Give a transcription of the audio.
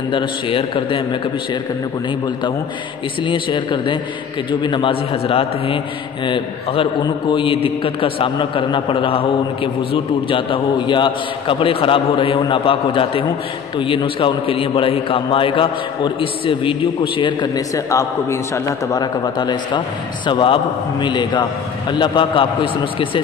अंदर शेयर कर दें। मैं कभी शेयर करने को नहीं बोलता हूँ, इसलिए शेयर कर दें कि जो भी नमाजी हज़रात हैं अगर उनको ये दिक्कत का सामना करना पड़ रहा हो, उनके वुज़ू टूट जाता हो या कपड़े ख़राब हो रहे हो, नापाक हो जाते हों, तो ये नुस्खा उनके लिए बड़ा ही काम आएगा। और इस वीडियो को शेयर करने से आपको भी इंशाअल्लाह तबारक व तआला इसका सवाब मिलेगा। अल्लाह पाक आपको इस नुस्खे से।